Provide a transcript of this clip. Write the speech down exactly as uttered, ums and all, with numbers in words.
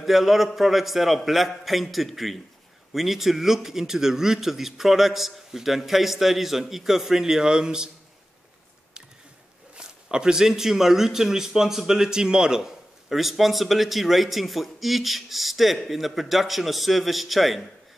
There are a lot of products that are black painted green. We need to look into the root of these products. We've done case studies on eco-friendly homes. I present to you my root and responsibility model, a responsibility rating for each step in the production or service chain.